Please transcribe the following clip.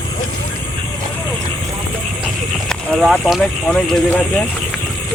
রাত অনেক অনেক বেজে গেছে।